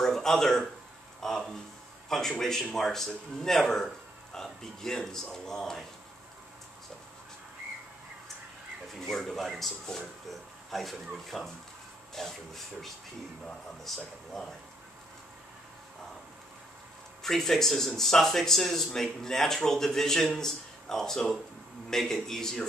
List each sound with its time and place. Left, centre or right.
0.0 s a sound: centre
1.2 s speech: centre
9.0 s speech: centre
17.2 s speech: centre